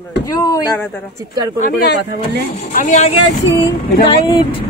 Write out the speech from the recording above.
জুই। চিৎকার করে করে কথা বলে। আমি আগে আছি। গাইড।